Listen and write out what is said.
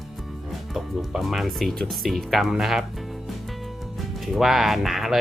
ตกอยู่ประมาณ 4.4 กรัมนะครับ ถือว่าหนาเลย